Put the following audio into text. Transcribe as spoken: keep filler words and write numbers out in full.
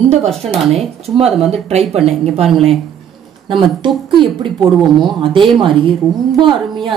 இந்த வருஷம் நான் சும்மா அதை வந்து ட்ரை பண்ணேன். இங்கே பாருங்களேன், நம்ம தொக்கு எப்படி போடுவோமோ அதே மாதிரி ரொம்ப அருமையாக.